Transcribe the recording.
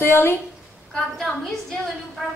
Когда мы сделали.